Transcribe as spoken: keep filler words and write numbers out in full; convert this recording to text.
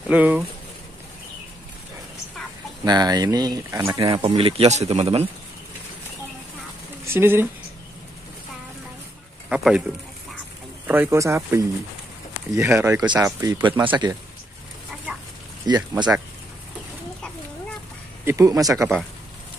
Halo. Nah, ini anaknya pemilik kios ya, teman-teman. Sini sini. Apa itu? Royco sapi. Iya, Royco sapi buat masak ya? Iya, masak. Ibu masak apa?